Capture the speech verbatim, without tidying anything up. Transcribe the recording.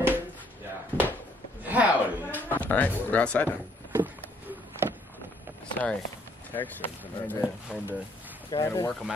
Yeah. Howdy. All right, we're outside now. Sorry. Texas. I had to, I had to, I had to work them out.